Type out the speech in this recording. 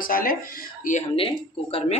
मसाले ये हमने कुकर में।